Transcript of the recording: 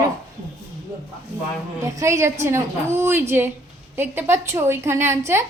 দেখাই যাচ্ছে না, ওই যে দেখতে পাচ্ছ ওইখানে আছে।